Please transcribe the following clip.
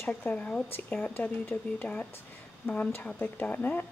Check that out at www.momtopic.net.